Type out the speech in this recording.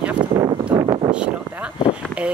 W tym roku to środa.